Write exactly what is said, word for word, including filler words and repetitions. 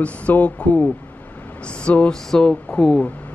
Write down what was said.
So cool. So, so cool.